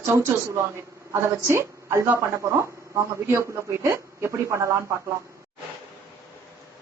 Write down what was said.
சௌச்சோ சொல்லுவாங்க, அதை வச்சு அல்வா பண்ண போறோம். வாங்க வீடியோக்குள்ள போயிட்டு எப்படி பண்ணலாம்னு பார்க்கலாம்.